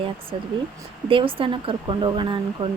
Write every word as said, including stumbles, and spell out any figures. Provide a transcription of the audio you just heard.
ಹಾಕ್ಸಿದ್ವಿ. ದೇವಸ್ಥಾನಕ್ಕೆ ಕರ್ಕೊಂಡು ಹೋಗೋಣ ಅಂದ್ಕೊಂಡು.